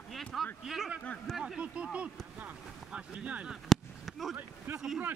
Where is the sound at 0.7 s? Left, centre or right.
Centre.